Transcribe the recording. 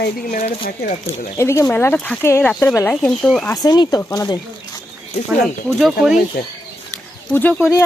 এদিকে মেলাটা থাকে রাত্রেবেলায়। এদিকে মেলাটা থাকে রাত্রের বেলায়, কিন্তু আসেনি তো কোনোদিন। মানে পুজো করি। পুজো করি।